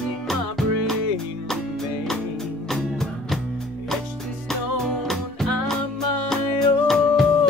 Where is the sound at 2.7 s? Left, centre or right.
Centre.